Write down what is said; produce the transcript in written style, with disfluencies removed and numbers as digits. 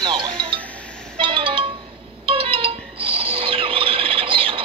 Know it.